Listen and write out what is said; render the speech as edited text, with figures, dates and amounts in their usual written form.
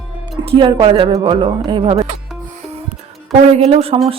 কী আর করা যাবে বলো, এইভাবে পড়ে গেলেও সমস্যা।